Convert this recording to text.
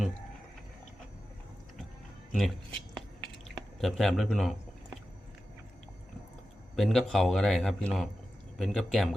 นี่ แซ่บๆ เลยพี่น้อง เป็นกับข้าวก็ได้ครับพี่น้อง เป็นกับแกล้ม